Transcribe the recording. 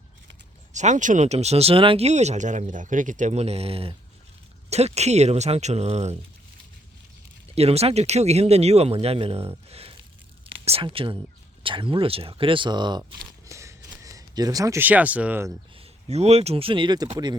상추는 좀 선선한 기후에 잘 자랍니다. 그렇기 때문에 특히 여름 상추는, 여름 상추 키우기 힘든 이유가 뭐냐면은 상추는 잘 물러져요. 그래서 여름 상추 씨앗은 6월 중순에 이럴 때 뿌리면.